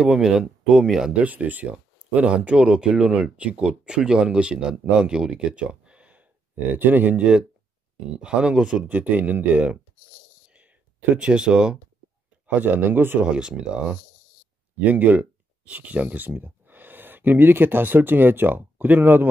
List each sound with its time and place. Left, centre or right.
0.0 s speech: centre
1.2 s speech: centre
10.5 s a sound: centre
12.4 s speech: right
13.3 s speech: centre